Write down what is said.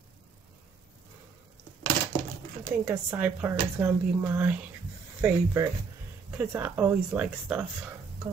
I think a side part is gonna be my favorite because I always like stuff.